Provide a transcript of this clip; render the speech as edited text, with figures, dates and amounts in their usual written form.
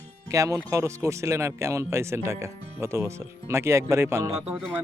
কেমন খরচ করছিলেন আর কেমন পাইছেন টাকা গত বছর, নাকি একবারেই পান না?